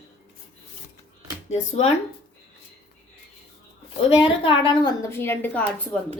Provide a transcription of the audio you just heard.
This one വേറെ കാർഡാണ് വന്നത്, പക്ഷേ ഈ രണ്ട് കാർഡ്സ് വന്നു.